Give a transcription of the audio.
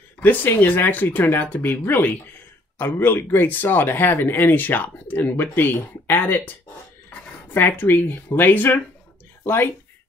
This thing has actually turned out to be a really great saw to have in any shop. And with the added factory laser light,